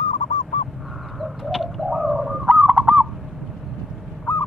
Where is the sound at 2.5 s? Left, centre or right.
Right.